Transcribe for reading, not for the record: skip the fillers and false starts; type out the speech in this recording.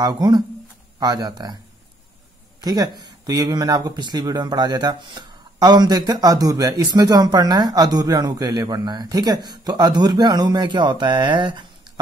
आघूर्ण आ जाता है। ठीक है, तो ये भी मैंने आपको पिछली वीडियो में पढ़ा दिया था। अब हम देखते हैं अध्रुवीय। इसमें जो हम पढ़ना है अध्रुवीय अणु के लिए पढ़ना है। ठीक है, तो अध्रुवीय अणु में क्या होता है,